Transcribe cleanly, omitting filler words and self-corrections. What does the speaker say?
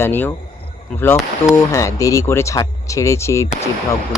জানিও। ভ্লগ তো হ্যাঁ দেরি করে ছেড়েছি এই যে ভ্লগগুলো।